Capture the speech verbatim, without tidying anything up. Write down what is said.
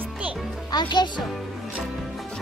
Este. A queso.